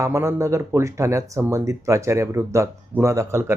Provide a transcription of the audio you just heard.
Ramanand Nagar police ठाण्यात संबंधित प्राचार्याविरोधात गुन्हा दाखल.